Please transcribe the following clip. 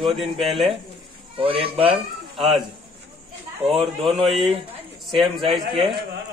2 दिन पहले और एक बार आज, और दोनों ही सेम साइज के।